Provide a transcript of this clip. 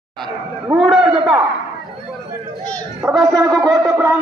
మూడో జత ప్రదర్శనకు కోర్టు.